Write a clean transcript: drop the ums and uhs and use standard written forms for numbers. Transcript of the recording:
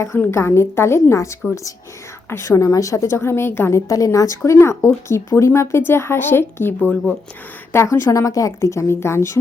এখন গানের তালে নাচ করছি। আর সোনামার সাথে যখন আমি এই গানের তালে নাচ করি না, ও কী পরিমাপে যে হাসে কি বলবো। তো এখন সোনামাকে একদিকে আমি গান।